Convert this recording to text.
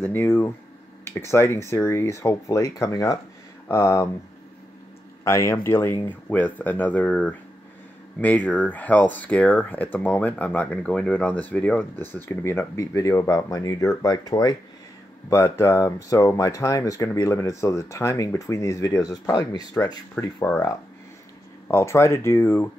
The new exciting series, hopefully, coming up. I am dealing with another major health scare at the moment. I'm not going to go into it on this video. This is going to be an upbeat video about my new Dirtbike toy. But so my time is going to be limited, so the timing between these videos is probably going to be stretched pretty far out. I'll try to do